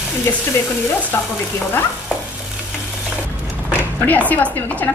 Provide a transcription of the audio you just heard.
ನಿಮ್ಗೆ ಎಷ್ಟು ಬೇಕು ನೀರು ಅಷ್ಟು ಹಾಕೋಬೇಕು. ಇವಾಗ ನೋಡಿ, ಹಸಿ ವಾಸನೆ ಹೋಗಿ ಚೆನ್ನಾಗಿ.